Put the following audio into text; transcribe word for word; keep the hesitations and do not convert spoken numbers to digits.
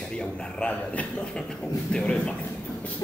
Haría una raya, un teorema.